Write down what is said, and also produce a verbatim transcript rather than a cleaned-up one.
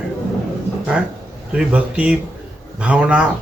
काय तुम्ही भक्ती भावना.